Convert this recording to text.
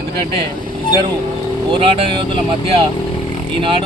ఎందుకంటే ఇద్దరు పోరాట యోధుల మధ్య ఈనాడు.